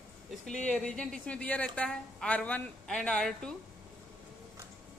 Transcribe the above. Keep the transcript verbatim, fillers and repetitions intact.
इसके लिए रीजेंट इसमें दिया रहता है R one and R two.